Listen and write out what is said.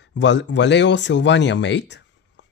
Vallejo Sylvania made.